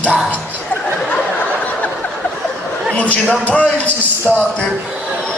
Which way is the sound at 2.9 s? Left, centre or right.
Left.